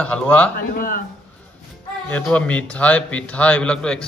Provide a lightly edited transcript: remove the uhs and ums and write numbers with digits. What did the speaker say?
হালোৱা, এইটো মিঠাই পিঠা এইবিলাকতো।